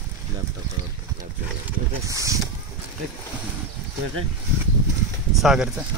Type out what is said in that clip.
Laptop. सागरचा.